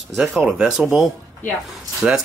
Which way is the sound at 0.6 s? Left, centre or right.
Centre.